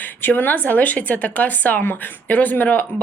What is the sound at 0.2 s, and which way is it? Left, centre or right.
Speech, left.